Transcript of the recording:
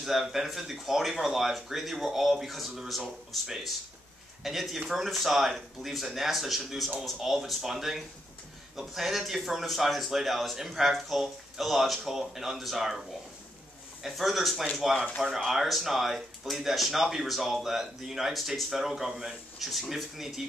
That have benefited the quality of our lives greatly were all because of the result of space. And yet the affirmative side believes that NASA should lose almost all of its funding. The plan that the affirmative side has laid out is impractical, illogical, and undesirable. And further explains why my partner Iris and I believe that it should not be resolved that the United States federal government should significantly